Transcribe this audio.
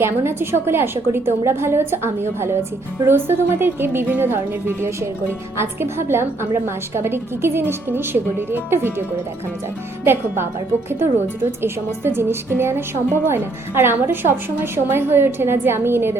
কেমন আছো সকলে? আশা করি তোমরা ভালো আছো, আমিও ভালো আছি। রোজ তো তোমাদেরকে বিভিন্ন ধরনের ভিডিও শেয়ার করি। আজকে ভাবলাম আমরা মাসকাবারি কী কী জিনিস কিনি সেগুলিরই একটা ভিডিও করে দেখানো যাক। দেখো, বাবার পক্ষে তো রোজ রোজ এই সমস্ত জিনিস কিনে আনা সম্ভব হয় না, আর আমারও সবসময় সময় হয়ে ওঠে না যে আমি এনে দেবো।